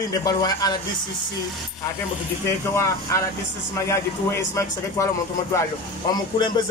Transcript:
Ebbaluwa ya RDCC ate mbu tugiteekewa RDC, simanyi agituwe, simanyi tuseke twala omuntu mu ddwaliro omukulembeze.